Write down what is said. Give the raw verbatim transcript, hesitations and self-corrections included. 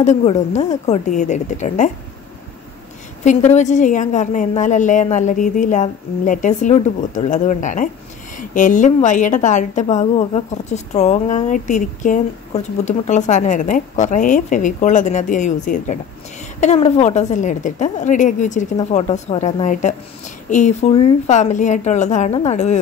അതും കൂടെ ഒന്ന് കോട്ട് ചെയ്തെടുത്തിട്ടുണ്ട്. ഫിംഗർ വെച്ച് ചെയ്യാൻ കാരണം എന്നാലല്ലേ നല്ല രീതിയിൽ ആ ലെറ്റേഴ്സിലോട്ട് പോകത്തുള്ളൂ, അതുകൊണ്ടാണ്. എല്ലും വൈയുടെ താഴത്തെ ഭാഗവും ഒക്കെ കുറച്ച് സ്ട്രോങ് ആയിട്ടിരിക്കാൻ കുറച്ച് ബുദ്ധിമുട്ടുള്ള സാധനമായിരുന്നേ. കുറേ ഫെവിക്കോൾ അതിനകത്ത് ഞാൻ യൂസ് ചെയ്തിട്ടുണ്ട്. പിന്നെ നമ്മുടെ ഫോട്ടോസെല്ലാം എടുത്തിട്ട് റെഡിയാക്കി വെച്ചിരിക്കുന്ന ഫോട്ടോസ് ഓരോന്നായിട്ട് ഈ ഫുൾ ഫാമിലി ആയിട്ടുള്ളതാണ് നടുവ്.